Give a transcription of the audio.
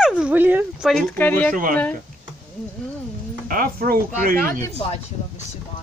Блин, политкорректно. Вишиванка. Пока не Афроукраїнець. бачила вишиванку.